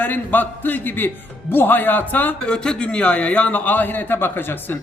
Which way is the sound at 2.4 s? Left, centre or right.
Centre.